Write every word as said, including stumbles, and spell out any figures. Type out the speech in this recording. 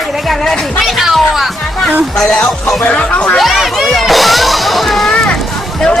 ไม่เอาอ่ะ ไปแล้วเขาไม่เขาไม่เขาไม่ยอม เร็ว